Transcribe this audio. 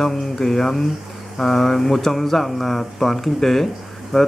Trong cái một trong những dạng toán kinh tế.